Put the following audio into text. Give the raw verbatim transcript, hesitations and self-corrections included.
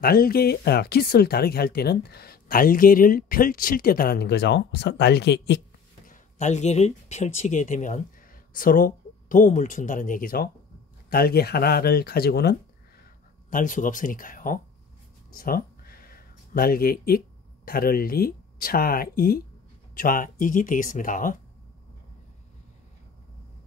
날개, 아, 깃을 다르게 할 때는 날개를 펼칠 때다라는 거죠. 그래서 날개 익, 날개를 펼치게 되면 서로 도움을 준다는 얘기죠. 날개 하나를 가지고는 날 수가 없으니까요. 그래서 날개 익, 다를리, 차이, 좌익이 되겠습니다.